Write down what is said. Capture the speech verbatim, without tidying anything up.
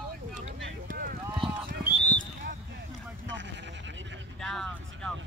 Down, sit down.